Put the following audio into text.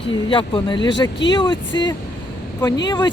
Як вони, ліжаки оці, понівечені.